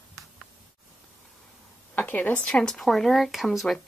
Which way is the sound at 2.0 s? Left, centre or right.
Left.